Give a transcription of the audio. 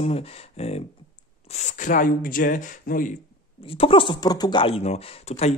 W kraju, gdzie no i po prostu w Portugalii, no. Tutaj.